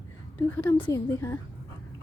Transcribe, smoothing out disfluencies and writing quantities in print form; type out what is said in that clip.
ดูเขาทำเสียงสิคะ